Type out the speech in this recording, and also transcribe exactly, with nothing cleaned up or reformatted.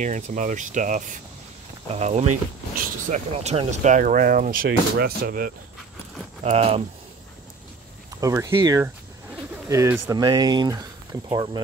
And some other stuff. Uh, let me, just a second, I'll turn this bag around and show you the rest of it. Um, over here is the main compartment.